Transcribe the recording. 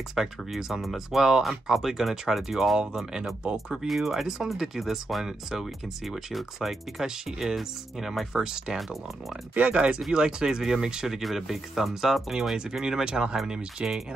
Expect reviews on them as well. I'm probably going to try to do all of them in a bulk review. I just wanted to do this one so we can see what she looks like because she is, you know, my first standalone one. But yeah, guys, if you liked today's video, make sure to give it a big thumbs up. Anyways, if you're new to my channel, hi, my name is Jay, and